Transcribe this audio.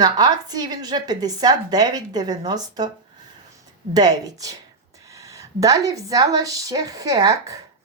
На акції він вже 59,99. Далі взяла ще хек.